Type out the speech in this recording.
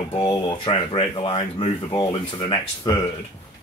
Ball or trying to break the lines, move the ball into the next third.